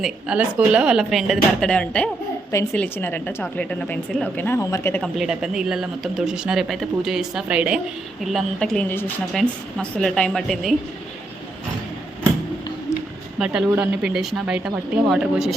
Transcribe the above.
వాళ్ళ స్కూల్లో వాళ్ళ ఫ్రెండ్ బర్త్డే అంటే పెన్సిల్ ఇచ్చినారంట, చాక్లెట్ ఉన్న పెన్సిల్. ఓకేనా? హోంవర్క్ అయితే కంప్లీట్ అయిపోయింది. ఇళ్ళల్లో మొత్తం తుడిచేసిన. రేపు అయితే పూజ చేస్తా ఫ్రైడే. ఇల్లంతా క్లీన్ చేసేసిన ఫ్రెండ్స్. మస్తు టైం పట్టింది. బట్టలు కూడా అన్ని పిండేసిన. బయట పట్టి వాటర్ పోసేసిన.